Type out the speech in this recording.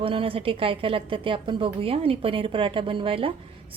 बनवण्यासाठी काय काय लागतं ते आपण बघूया आणि पनीर पराठा बनवायला.